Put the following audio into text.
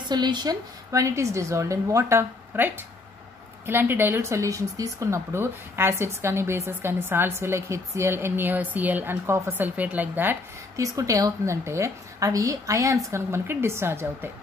Solution when it is dissolved in water, right? ఇలాంటి dilute solutions తీసుకున్నప్పుడు acids కానీ bases కానీ salts like HCl, NaCl and copper sulphate like that తీసుకుంటే ఏమవుతుందంటే అవి అయాన్స్ కనుక మనకి డిశ్చార్జ్ అవుతాయి.